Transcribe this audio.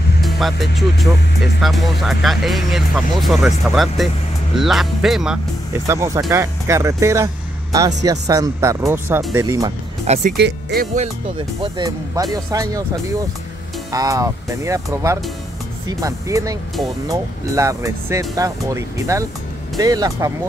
Patechucho. Estamos acá en el famoso restaurante La Pema. Estamos acá carretera hacia Santa Rosa de Lima. Así que he vuelto después de varios años, amigos, a venir a probar si mantienen o no la receta original de la famosa.